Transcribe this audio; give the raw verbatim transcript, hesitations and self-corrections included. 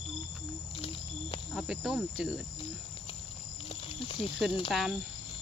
เอาไปต้มจืด มันสิขึ้นตาม